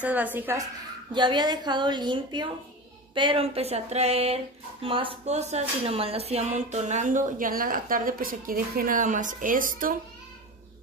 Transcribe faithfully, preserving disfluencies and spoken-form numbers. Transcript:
Estas vasijas ya había dejado limpio, pero empecé a traer más cosas y nada más las fui amontonando. Ya en la tarde pues aquí dejé nada más esto.